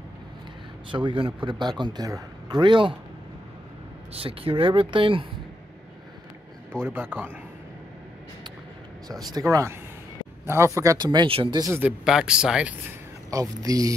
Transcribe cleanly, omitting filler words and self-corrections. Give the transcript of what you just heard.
So we're gonna put it back on the grill, secure everything, and put it back on. So stick around. Now I forgot to mention, this is the back side of the